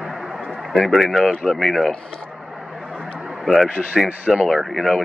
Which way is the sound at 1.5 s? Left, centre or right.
Centre.